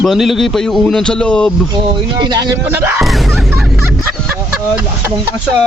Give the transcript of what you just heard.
Ba, nilagay pa yung unan sa loob. Oh, Inangat ko na. Lakas mong asa.